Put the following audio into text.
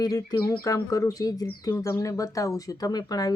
એ રીતે હું કામ કરું છું એ જ રીતથી હું તમને બતાવું છું. તમે પણ આવી.